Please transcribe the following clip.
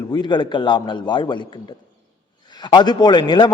உயிர்களுக்கெல்லாம் நல் வாழ்வளிக்கின்றது. அதுபோல நிலம்.